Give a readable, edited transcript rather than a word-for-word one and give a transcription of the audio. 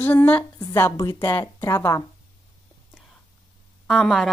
Забытая трава.